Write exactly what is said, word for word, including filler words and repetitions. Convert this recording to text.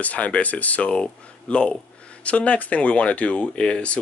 Time base is so low. So next thing we want to do is